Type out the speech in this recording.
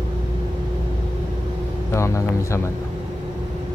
Lang nang kami sa man.